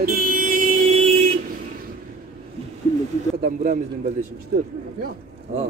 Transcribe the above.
دمبوره می‌زنیم بلدشیم، چطور؟